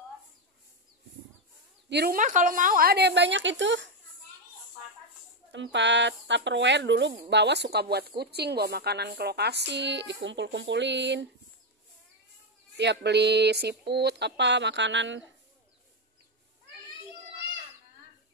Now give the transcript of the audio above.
Di rumah kalau mau ada banyak itu. Tempat Tupperware dulu bawa suka buat kucing, bawa makanan ke lokasi, dikumpul-kumpulin. Tiap beli siput apa makanan.